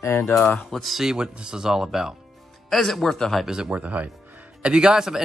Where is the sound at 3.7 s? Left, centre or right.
Right.